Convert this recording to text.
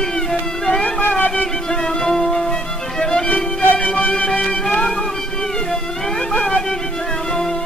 Είναι βρε Μαρίτσα μου, ξέρω ότι καημός μεγάλος είναι βρε Μαρίτσα μου.